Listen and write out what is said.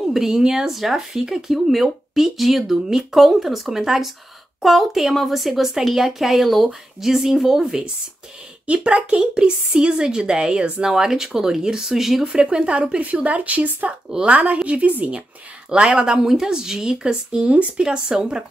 Sombrinhas, já fica aqui o meu pedido. Me conta nos comentários qual tema você gostaria que a Elô desenvolvesse. E para quem precisa de ideias na hora de colorir, sugiro frequentar o perfil da artista lá na rede vizinha. Lá ela dá muitas dicas e inspiração para